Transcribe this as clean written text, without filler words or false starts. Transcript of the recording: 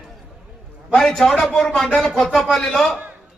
మరి చౌడపూర్ మండల కొత్తపల్లిలో.